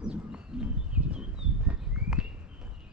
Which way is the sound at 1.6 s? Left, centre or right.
Right.